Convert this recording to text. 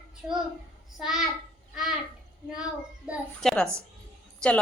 6, 7, 8, 9, 10. સરસ. ચલો.